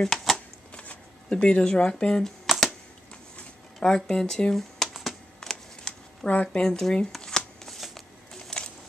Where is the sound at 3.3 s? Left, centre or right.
Centre.